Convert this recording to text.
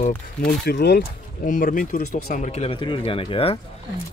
Multirol 11 491 kilometr yurgan ekan.